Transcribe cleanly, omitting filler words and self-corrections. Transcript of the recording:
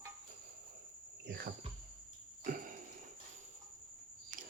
นี่ครับ